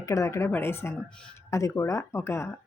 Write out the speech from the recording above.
ఎక్కడిదక్కడే పడేసాను. అది కూడా ఒక.